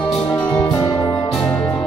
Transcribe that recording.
(no speech)